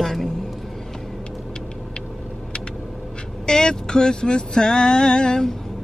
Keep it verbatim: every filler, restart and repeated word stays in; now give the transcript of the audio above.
Honey. It's Christmas time.